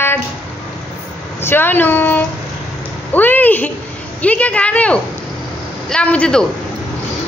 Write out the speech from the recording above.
सोनू, उई ये क्या खा रहे हो? ला मुझे दो।